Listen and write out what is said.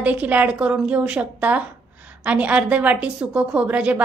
देखील ॲड करून घेऊ शकता. आणि अर्धे वाटी सुकं खोबरं जे.